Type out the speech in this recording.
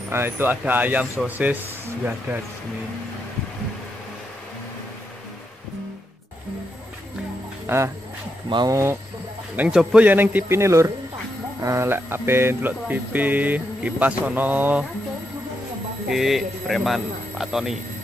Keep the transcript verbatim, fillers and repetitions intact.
Nah, itu ada ayam sosis juga ada di sini. Nah, mau neng coba ya neng T V nih, Lur. Nah, lek ape ndelok T V kipas sono iki preman Pak Tony.